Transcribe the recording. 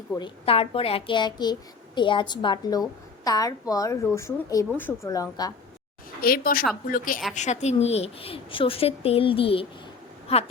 করে। তারপর একে একে পেঁয়াজ বাটলো, তারপর রসুন এবং শুকনো লঙ্কা। এরপর সবগুলোকে একসাথে নিয়ে সর্ষের তেল দিয়ে হাতে।